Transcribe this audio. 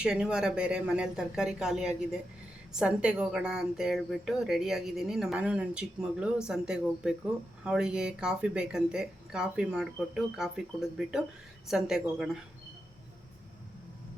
ಶನಿವಾರ ಬೇರೆ, ಮನೇಲಿ ತರಕಾರಿ ಖಾಲಿಯಾಗಿದೆ. ಸಂತೆಗೆ ಹೋಗೋಣ ಅಂತ ಹೇಳ್ಬಿಟ್ಟು ರೆಡಿಯಾಗಿದ್ದೀನಿ. ನಾನು ನನ್ನ ಚಿಕ್ಕ ಮಗಳು ಸಂತೆಗೆ ಹೋಗಬೇಕು. ಅವಳಿಗೆ ಕಾಫಿ ಬೇಕಂತೆ. ಕಾಫಿ ಮಾಡಿಕೊಟ್ಟು ಕಾಫಿ ಕುಡಿದ್ಬಿಟ್ಟು ಸಂತೆಗೆ ಹೋಗೋಣ.